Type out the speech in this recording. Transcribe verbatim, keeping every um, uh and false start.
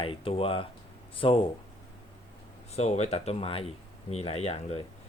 ตัวโซ่ โซ่ไว้ตัดต้นไม้อีก มีหลายอย่างเลย